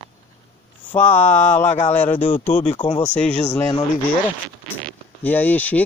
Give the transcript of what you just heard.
Fala galera do YouTube, com vocês Gisleno Oliveira. E aí, Chico?